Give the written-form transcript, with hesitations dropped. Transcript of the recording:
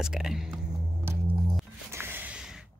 This guy.